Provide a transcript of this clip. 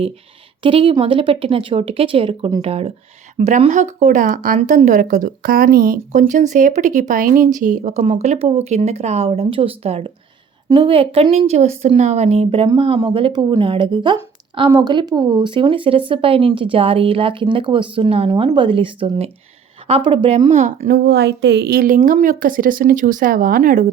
తిరిగి మొదలుపెట్టిన చోటుకే చేరుకుంటాడు. బ్రహ్మకు కూడా అంతం దొరకదు. కానీ కొంచెం సేపటికి పైనుంచి ఒక మొగలి పువ్వు కిందకు రావడం చూస్తాడు. నువ్వు ఎక్కడి నుంచి వస్తున్నావని బ్రహ్మ ఆ మొగలి పువ్వును అడగగా, ఆ మొగలి పువ్వు శివుని శిరస్సుపై నుంచి జారి ఇలా కిందకు వస్తున్నాను అని బదులిస్తుంది. అప్పుడు బ్రహ్మ, నువ్వు అయితే ఈ లింగం యొక్క శిరస్సుని చూసావా అని అడుగుతాడు.